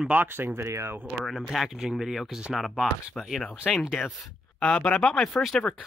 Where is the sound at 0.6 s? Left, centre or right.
Right.